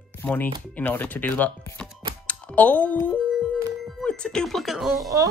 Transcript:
money in order to do that. Oh, it's a duplicate.